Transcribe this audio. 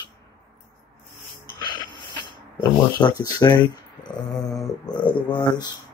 Not much I could say, but otherwise,